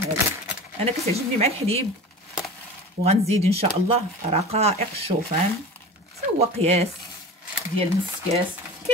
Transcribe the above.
أنا كتعجبني مع الحليب. وغنزيد ان شاء الله رقائق الشوفان، هو قياس ديال نص كاس.